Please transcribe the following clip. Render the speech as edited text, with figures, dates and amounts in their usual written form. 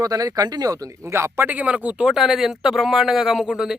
Growth అనేది continue అవుతుంది. ఇంకా అప్పటికి మనకు తోట అనేది ఎంత బ్రహ్మాండంగా కమ్ముకుంటుంది.